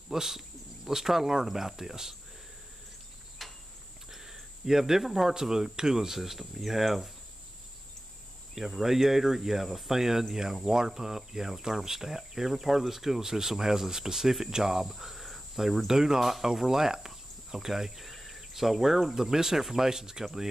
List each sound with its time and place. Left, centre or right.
0.1 s speech: centre
3.4 s a sound: centre
4.1 s speech: centre
8.5 s speech: centre
15.9 s speech: centre
16.2 s speech: centre